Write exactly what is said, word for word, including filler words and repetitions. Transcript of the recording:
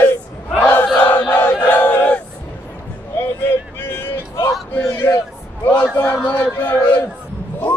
Kazanacağız. Emekliyiz, haklıyız, kazanacağız.